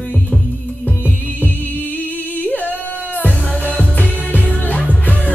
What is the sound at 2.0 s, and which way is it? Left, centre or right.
Music, left.